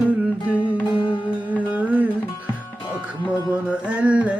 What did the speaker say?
Bakma bana eller.